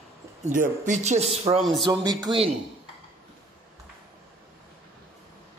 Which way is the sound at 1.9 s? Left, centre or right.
Centre.